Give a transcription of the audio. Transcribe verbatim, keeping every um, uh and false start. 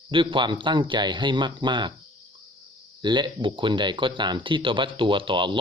ด้วยความตั้งใจให้มากๆ และบุคคลใดก็ตามที่ตอบัตตัวต่ออัลลอฮ์